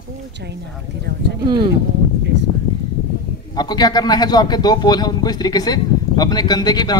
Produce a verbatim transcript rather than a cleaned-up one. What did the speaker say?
चाइनाहरूतिर हुन्छ नि, रिमोट प्लेसमा। आपको क्या करना है, जो आपके दो पोल है उनको इस तरीके से अपने कंधे के।